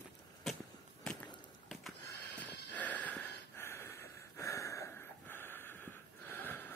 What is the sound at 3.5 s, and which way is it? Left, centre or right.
Snort, left.